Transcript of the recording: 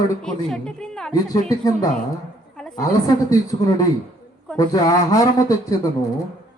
కడుక్కొని ఈ చెట్టు కింద అలసట తీర్చుకునుడి. కొంచెం ఆహారము తెచ్చేదను.